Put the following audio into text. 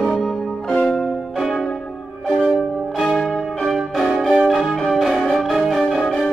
(no speech)